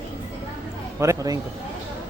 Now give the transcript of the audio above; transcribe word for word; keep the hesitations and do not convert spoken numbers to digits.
ഉറങ്ങിക്കോ.